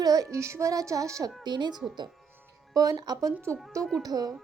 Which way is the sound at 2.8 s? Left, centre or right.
Right.